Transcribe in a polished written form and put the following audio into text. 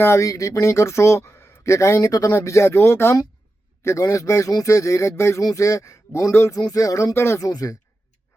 આવી ટિપ્પણી કરશો કે કાંઈ નહીં, તો તમે બીજા જોવો કામ કે ગણેશભાઈ શું છે, જયરાજભાઈ શું છે, ગોંડલ શું છે, હડમતળા શું છે.